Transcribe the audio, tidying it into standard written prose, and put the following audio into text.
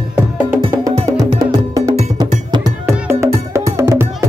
(no speech)